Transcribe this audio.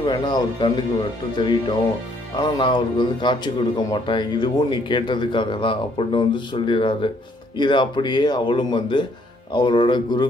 வேணால் அவர் கண்ணுக்கு மட்டும் தெரியட்டும், ஆனால் நான் அவருக்கு வந்து காட்சி கொடுக்க மாட்டேன், இதுவும் நீ கேட்டதுக்காக தான் அப்படின்னு வந்து சொல்லிடுறாரு. இதை அப்படியே அவளும் வந்து அவரோட குரு.